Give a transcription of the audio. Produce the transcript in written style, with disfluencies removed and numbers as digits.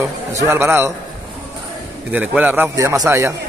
Jesús Alvarado, y de la escuela RAF de Masaya.